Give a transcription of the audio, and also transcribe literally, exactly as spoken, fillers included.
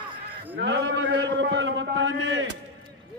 నలభై వేల రూపాయల మొత్తాన్ని.